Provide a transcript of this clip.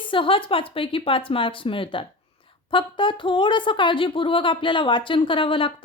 सहज 5पैकी 5 मार्क्स मिळतात. फक्त थोडंसं काळजीपूर्वक आपल्याला वाचन करावं लागतं.